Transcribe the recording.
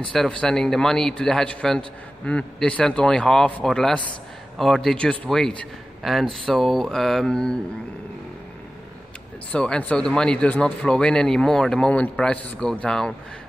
Instead of sending the money to the hedge fund, they send only half or less, or they just wait. And so the money does not flow in anymore the moment prices go down.